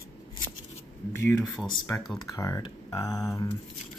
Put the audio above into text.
Beautiful speckled card.